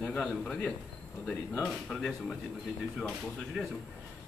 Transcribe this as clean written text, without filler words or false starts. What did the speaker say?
Negalim pradėt to daryt. Na, pradėsim matyt nukentėjusiųjų apklausą, žiūrėsim.